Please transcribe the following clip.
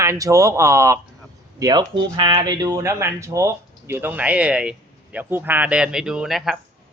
มันโช้คออก เดี๋ยวครูพาไปดูน้ำมันโช้คอยู่ตรงไหนเอ่ย เดี๋ยวครูพาเดินไปดูนะครับ